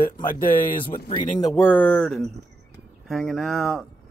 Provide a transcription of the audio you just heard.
My days with reading the Word and hanging out.